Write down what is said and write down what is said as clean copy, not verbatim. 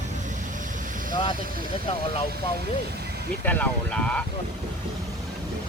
แต่ว่าแตะกี้เขาเจ้าเอาเหล้าเป่าเด้ มีแต่เหล้าล่ะ